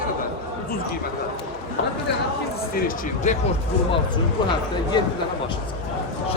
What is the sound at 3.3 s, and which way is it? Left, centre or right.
Speech, left.